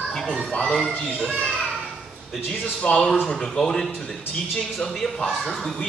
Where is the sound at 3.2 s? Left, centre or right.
Left.